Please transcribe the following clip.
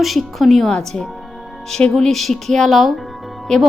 শিক্ষণীয় আছে, সেগুলি শিখিয়া লও এবং।